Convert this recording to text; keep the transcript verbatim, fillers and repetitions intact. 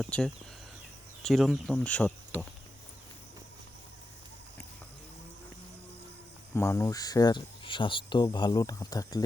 হচ্ছে চিরন্তন সত্য। মানুষের স্বাস্থ্য ভালো না থাকলে।